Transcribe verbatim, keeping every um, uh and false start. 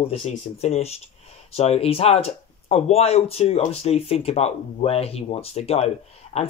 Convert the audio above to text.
The season finished. So he's had a while to obviously think about where he wants to go. And